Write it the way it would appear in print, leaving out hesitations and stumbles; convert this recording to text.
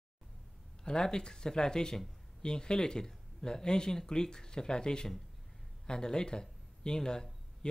Arabic civilization inherited the ancient Greek civilization, and later in the